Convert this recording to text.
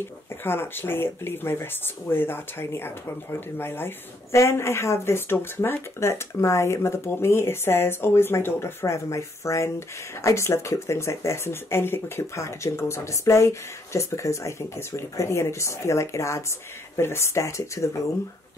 I can't actually believe my wrists were that tiny at one point in my life. Then I have this daughter mug that my mother bought me. It says, always my daughter, forever my friend. I just love cute things like this, and anything with cute packaging goes on display just because I think it's really pretty and I just feel like it adds a bit of aesthetic to the room.